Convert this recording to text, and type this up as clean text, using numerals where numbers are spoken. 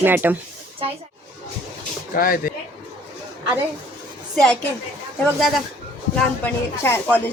मॅटम. काय ते? अरे सॅक आहे. हे बघ दादा, लहानपणी शाळा कॉलेज.